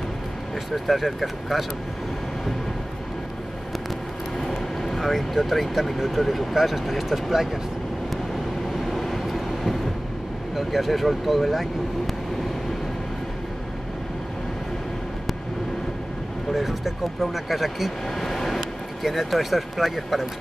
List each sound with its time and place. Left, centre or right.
0.8 s speech: centre
4.4 s speech: centre
8.6 s vehicle: centre
10.5 s speech: centre
16.5 s speech: centre
18.1 s a sound: centre
19.0 s speech: centre